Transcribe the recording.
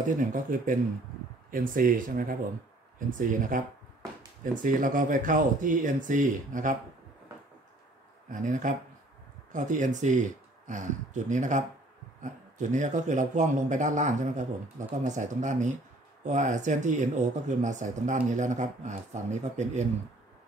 ที่ 1 ก็คือเป็น NC ใช่ไหมครับผม NC นะครับ NC แล้วก็ไปเข้าที่ NC นะครับ นี้นะครับ เข้าที่ NC จุดนี้นะครับ จุดนี้ก็คือเราพ่วงลงไปด้านล่างใช่ไหมครับผมเราก็มาใส่ตรงด้านนี้เพราะว่าเส้นที่ NO ก็คือมาใส่ตรงด้านนี้แล้วนะครับฝั่งนี้ก็เป็น N